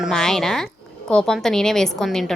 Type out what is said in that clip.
మా ఆయన కోపంతో నేనే వేసుకొని తింటున్నాను.